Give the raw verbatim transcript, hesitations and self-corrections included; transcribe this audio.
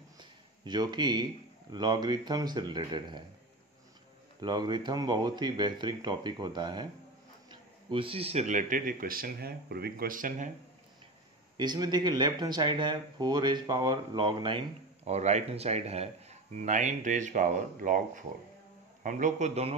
जो कि लॉगरिथम से रिलेटेड है। लॉगरिथम बहुत ही बेहतरीन टॉपिक होता है, उसी से रिलेटेड एक क्वेश्चन है, प्रूविंग क्वेश्चन है। इसमें देखिए left hand side है four raise power log nine और right hand side है nine raise power log four. हम लोग को दोनों।